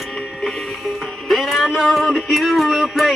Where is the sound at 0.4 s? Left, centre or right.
Centre.